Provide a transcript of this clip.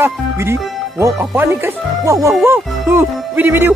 Widih, wow, apa nih guys? Wow, wow, wow. Widih, widih.